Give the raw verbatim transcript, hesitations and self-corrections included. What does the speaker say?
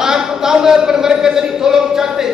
Pertama kepada mereka tadi, tolong catat.